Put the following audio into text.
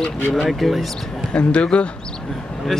You like him? Ndugu?